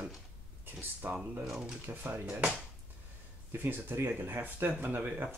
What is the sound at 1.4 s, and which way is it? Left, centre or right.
Speech, centre.